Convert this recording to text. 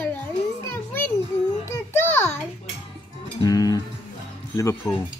Ireland win the goal. Liverpool.